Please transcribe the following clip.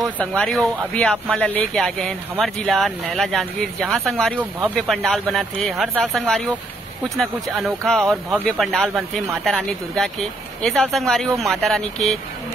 संगवारी हो, अभी आप मन ला लेके आ गए हैं हमर जिला नैला जांजगीर, जहां संगवारी हो भव्य पंडाल बनत हे। हर साल संगवारी हो कुछ ना कुछ अनोखा और भव्य पंडाल बनथे माता रानी दुर्गा के। ए साल संगवारी हो माता रानी के।